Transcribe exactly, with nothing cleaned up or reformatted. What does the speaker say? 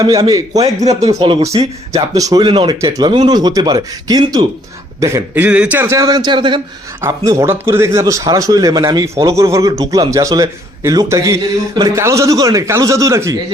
আমি আমি কয়েকদিন আপনাকে ফলো করছি যে আপনার শরীরে না অনেক ট্যাটু, আমি মনে করি হতে পারে, কিন্তু দেখেন এই যে এই চেহারা চেহারা দেখেন, চেহারা দেখেন, আপনি হঠাৎ করে দেখেন আপনার সারা শরীরে, মানে আমি ফলো করে ফলো করে ঢুকলাম যে আসলে এই লোকটা কি মানে কালো জাদু করে নাকি, কালো জাদু নাকি?